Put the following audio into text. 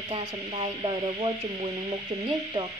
ការសម្ដែងដោយរវល់ជាមួយនឹងមុខជំនាញផ្ទាល់។